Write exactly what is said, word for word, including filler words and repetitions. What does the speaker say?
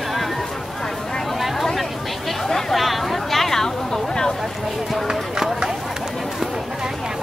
Hết trái đâu, đâu.